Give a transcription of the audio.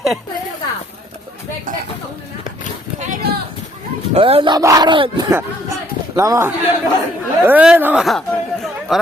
এ নামা রে, নামা, এ নামা।